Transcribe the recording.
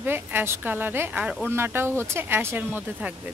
Ash কালারে, আর ওড়নাটাও হচ্ছে অ্যাশের মধ্যে থাকবে।